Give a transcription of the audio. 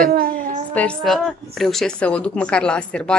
Sper să reușesc să o duc măcar la serbare.